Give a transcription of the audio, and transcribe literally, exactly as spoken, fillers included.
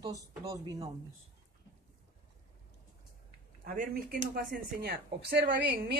Estos dos binomios. A ver, Miss, ¿qué nos vas a enseñar? Observa bien, mira.